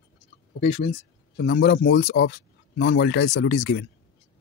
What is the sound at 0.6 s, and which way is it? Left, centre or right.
Speech, left.